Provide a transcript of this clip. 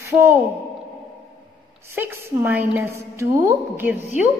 4. 6 minus 2 gives you